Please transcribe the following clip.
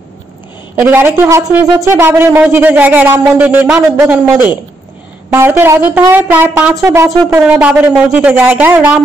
এদিকে আরেকটি hot news হচ্ছে বাবরি মসজিদের জায়গায় রাম মন্দির নির্মাণ উদ্বোধন মোদির। ভারতের অযোধ্যায় প্রায় 500 বছর পুরনো বাবরি মসজিদের জায়গায় রাম